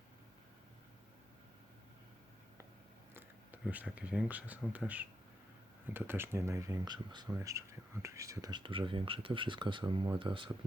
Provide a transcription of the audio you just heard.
To już takie większe są też. To też nie największe, bo są jeszcze oczywiście też dużo większe. To wszystko są młode osobniki.